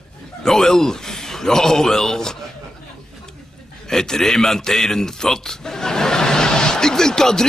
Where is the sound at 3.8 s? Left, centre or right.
Centre.